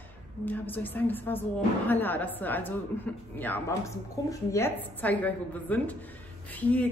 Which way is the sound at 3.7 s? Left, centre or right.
Centre.